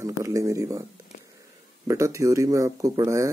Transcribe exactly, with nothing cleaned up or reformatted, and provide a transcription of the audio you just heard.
कर ले मेरी बात बेटा। थ्योरी में आपको पढ़ाया।